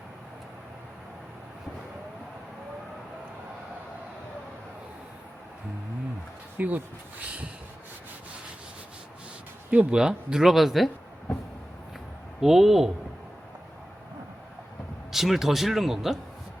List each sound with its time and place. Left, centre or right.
6.6 s speech: right
9.6 s speech: centre
12.4 s speech: centre
15.1 s speech: centre